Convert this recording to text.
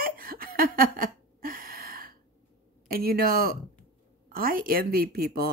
And you know, I envy people.